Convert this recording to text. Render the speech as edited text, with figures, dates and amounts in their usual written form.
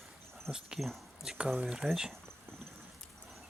Ось такі цікаві речі.